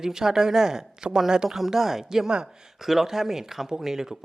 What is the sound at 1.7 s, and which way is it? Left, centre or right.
Speech, centre.